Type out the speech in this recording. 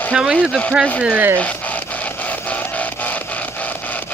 Tell me who the president is.